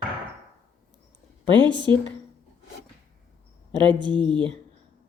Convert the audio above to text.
Песик радіє.